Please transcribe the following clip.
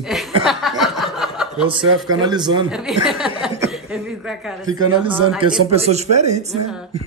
Eu sei, fica analisando. Eu fico com a cara Fica analisando, porque são pessoas diferentes, né?